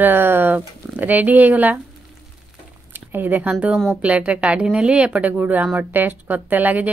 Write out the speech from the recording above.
Ready ହେଇଗଲା। ଏଇ ଦେଖନ୍ତୁ, ମୁଁ ପ୍ଲେଟ୍ରେ କାଢ଼ି ନେଲି। ଏପଟେ ଗୁଡ଼ୁ ଆମର ଟେଷ୍ଟ କରତେ ଲାଗି।